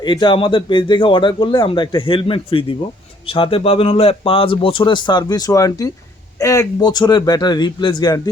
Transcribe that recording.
এটা আমাদের পেজ দেখে অর্ডার করলে আমরা একটা হেলমেট ফ্রি দিব। সাথে পাবেন হলো 5 বছরের সার্ভিস ওয়ারেন্টি, 1 বছরের battery replace guarantee.